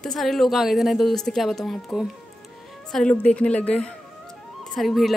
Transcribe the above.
तो सारे लोग आ गए थे ना तो दोस्तों, क्या बताऊँ आपको, सारे लोग देखने लग गए, सारी भीड़।